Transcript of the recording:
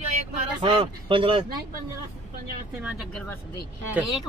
हाँ, पंजला। नहीं, पंजला, पंजला से वहाँ जग्गर बस दी। एक।